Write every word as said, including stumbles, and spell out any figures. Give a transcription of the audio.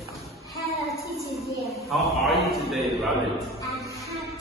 Hello, Teacher Dear. How are you today, Rabbit? I'm happy.